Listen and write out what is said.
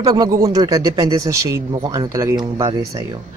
Pag mag-contour ka, depende sa shade mo kung ano talaga yung bagay sa'yo.